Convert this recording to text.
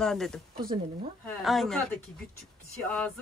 Dedim. Kuzunenin ha? He, Aynen. Yukarıdaki küçük şey ağzı.